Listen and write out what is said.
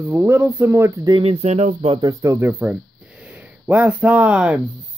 A little similar to Damien Sandows, but they're still different. Last time,